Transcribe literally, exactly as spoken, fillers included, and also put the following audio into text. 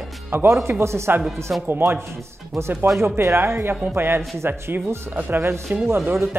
Agora que você sabe o que são commodities, você pode operar e acompanhar esses ativos através do simulador do.